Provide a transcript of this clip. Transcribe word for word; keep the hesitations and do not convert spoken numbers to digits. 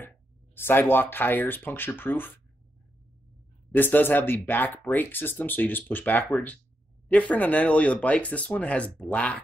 Sidewalk tires, puncture proof. This does have the back brake system, so you just push backwards. Different than all the other bikes, this one has black.